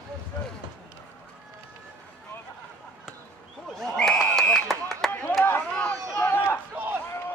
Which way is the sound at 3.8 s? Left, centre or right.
Centre.